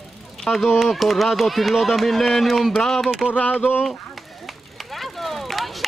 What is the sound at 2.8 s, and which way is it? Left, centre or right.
Speech, centre.